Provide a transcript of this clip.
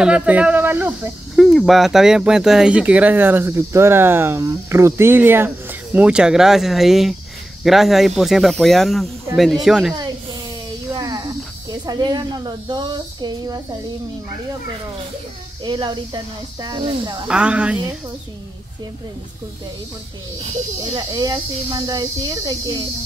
Va, está bien, pues entonces ahí sí que gracias a la suscriptora Rutilia. Muchas gracias ahí. Gracias ahí por siempre apoyarnos. Bendiciones. Que salieran los dos, que iba a salir mi marido, pero él ahorita no está, anda trabajando lejos y siempre disculpe ahí porque ella sí mandó a decir de que